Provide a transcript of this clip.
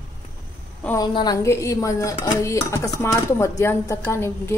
ನಾನು ಹಂಗೆ ಈ ಅಕಸ್ಮಾತ್ ಮಧ್ಯಾಹ್ನ ತನಕ ನಿಮಗೆ.